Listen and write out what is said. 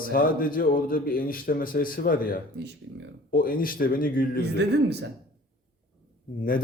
Sadece orada bir enişte meselesi var ya. Hiç bilmiyorum. O enişte beni güldürdü. İzledin mi sen? Neden?